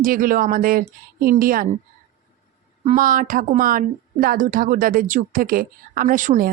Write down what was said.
যেগুলো আমাদের ইন্ডিয়ান মা ঠাকুমা দাদু ঠাকুরদাদের যুগ থেকে আমরা শুনে।